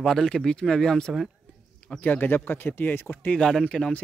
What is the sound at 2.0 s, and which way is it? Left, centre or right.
Speech, left.